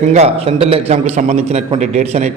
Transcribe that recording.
రకంగా సెంట్రల్ ఎగ్జామ్కి సంబంధించినటువంటి డేట్స్ అనేవి.